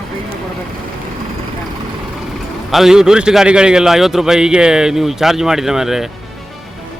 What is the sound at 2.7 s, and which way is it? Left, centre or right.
A man's voice, centre.